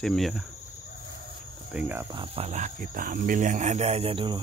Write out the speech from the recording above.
Ya. Tapi nggak apa-apalah, kita ambil yang ada aja dulu.